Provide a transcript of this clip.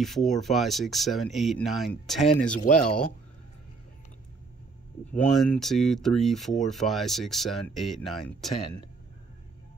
4, 5, 6, 7, 8, 9, 10 as well. 1, 2, 3, 4, 5, 6, 7, 8, 9, 10.